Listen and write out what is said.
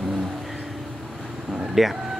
Đẹp.